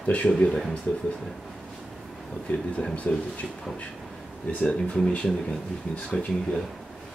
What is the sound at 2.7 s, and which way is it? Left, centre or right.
Speech, left.